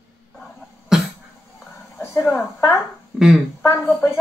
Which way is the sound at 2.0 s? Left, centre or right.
Left.